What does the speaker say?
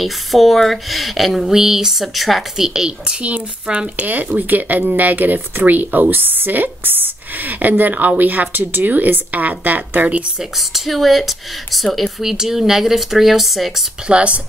4, and we subtract the 18 from it, we get a negative 306. And then all we have to do is add that 36 to it. So if we do negative 306 plus